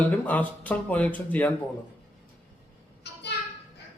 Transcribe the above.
പലരും astral projection ചെയ്യാൻ പോകുന്നത്.